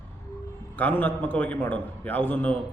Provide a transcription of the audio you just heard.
ಕಾನೂನಾತ್ಮಕವಾಗಿ ಮಾಡೋಣ. ಯಾವುದನ್ನು.